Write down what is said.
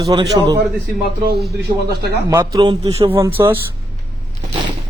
অনেক সুন্দর। অফার দিচ্ছি মাত্র 2950 টাকা। মাত্র 2950।